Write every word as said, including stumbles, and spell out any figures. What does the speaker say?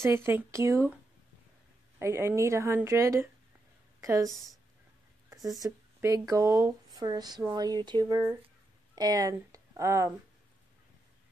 Say thank you. I, I need a hundred, cause, cause it's a big goal for a small YouTuber, and um.